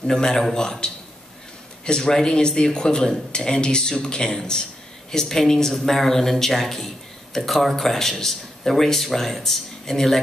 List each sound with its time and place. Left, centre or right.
0.0 s speech: centre